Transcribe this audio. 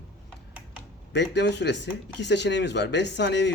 Bekleme süresi, iki seçeneğimiz var. 5 saniye ve